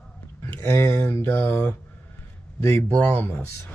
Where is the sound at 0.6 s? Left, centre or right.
Left.